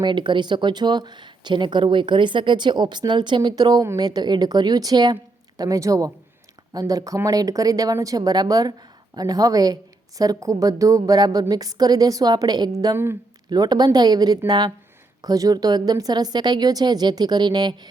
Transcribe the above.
Add કરી શકો છો, જેને કરવું એ કરી શકે છે, ઓપ્શનલ છે મિત્રો. મેં તો એડ કર્યું છે. તમે જુઓ, અંદર ખમણ એડ કરી દેવાનું છે બરાબર. અને હવે સરખું બધું બરાબર મિક્સ કરી દઈશું આપણે, એકદમ લોટ બંધાય એવી રીતના. ખજૂર તો એકદમ સરસ શેકાઈ ગયો છે, જેથી કરીને.